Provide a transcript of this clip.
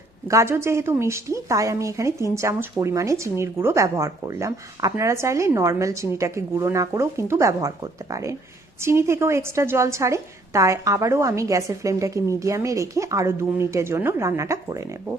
গাজর যেহেতু মিষ্টি, তাই আমি এখানে 3 চামচ পরিমাণে চিনির গুঁড়ো ব্যবহার করলাম। আপনারা চাইলে নর্মাল চিনিটাকে গুঁড়ো না করেও কিন্তু ব্যবহার করতে পারেন। চিনি থেকেও এক্সট্রা জল ছাড়ে, তাই আবারও আমি গ্যাসের ফ্লেমটাকে মিডিয়ামে রেখে আরও 2 মিনিটের জন্য রান্নাটা করে নেব।